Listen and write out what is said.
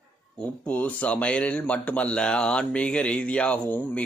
உப்பு சமையலில் மட்டுமல்ல, ஆன்மீக ரீதியாகவும்.